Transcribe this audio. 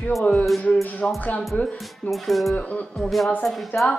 J'en ferai un peu, donc on verra ça plus tard.